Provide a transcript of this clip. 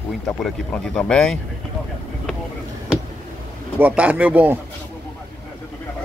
O índio tá por aqui prontinho também. Boa tarde, meu bom.